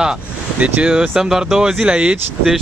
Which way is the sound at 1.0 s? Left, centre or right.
Centre.